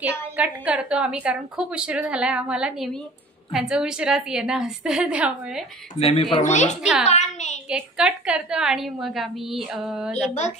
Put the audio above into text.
Cake cut करतो आम्ही, कारण खूप उशीर झालाय आम्हाला. नेहमी त्यांचं उशिराच येणं असतं, त्यामुळे नेहमीप्रमाणे. हा. केक कट करतो आणि मग आम्ही जातो. बघ.